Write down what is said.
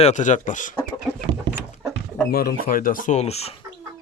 Yatacaklar. Umarım faydası olur.